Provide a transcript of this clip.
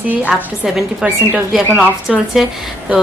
Up to 70% অবধি এখন of চলছে। তো।